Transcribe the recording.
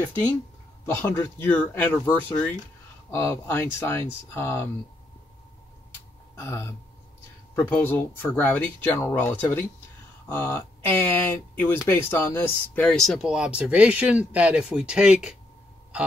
15, the 100th year anniversary of Einstein's proposal for gravity, general relativity. And it was based on this very simple observation that if we take